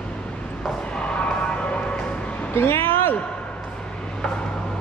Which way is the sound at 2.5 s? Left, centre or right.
Left.